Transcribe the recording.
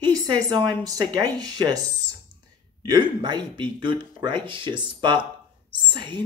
He says I'm sagacious. You may be good gracious, but say.